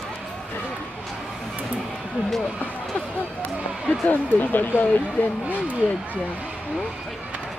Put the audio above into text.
きょとんとした顔してんね、みやちゃん。